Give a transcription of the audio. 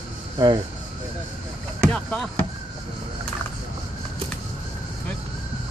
Ei. Tiens,